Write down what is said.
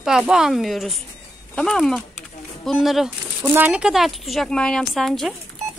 Baba almıyoruz. Tamam mı? Bunlar ne kadar tutacak Meryem sence?